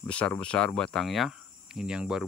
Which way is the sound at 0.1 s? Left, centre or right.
Centre.